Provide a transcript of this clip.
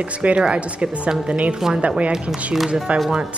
Sixth grader, I just get the 7th and 8th one. That way I can choose if I want.